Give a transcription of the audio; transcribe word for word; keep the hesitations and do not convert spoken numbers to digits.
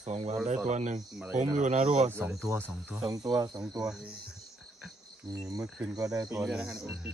สองวันได้ตัวหนึ่งผมอยู่นะรัว สองตัวสองตัว สองตัวสองตัว นี่เมื่อคืนก็ได้ตัวหนึ่ง